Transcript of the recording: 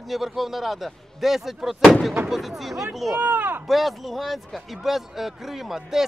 Верховна Рада 10% опозиційний блок. Без Луганська і без Крима.